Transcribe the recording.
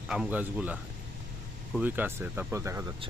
আম গাছগুলা খুবই কাছে, তারপর দেখা যাচ্ছে।